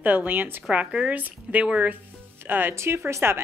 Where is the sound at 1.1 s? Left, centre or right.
Right.